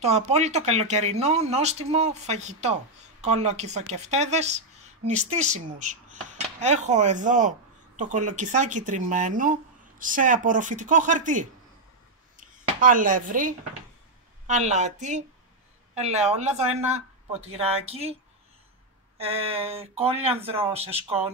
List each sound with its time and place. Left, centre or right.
0.0 s speech: centre
19.1 s speech: centre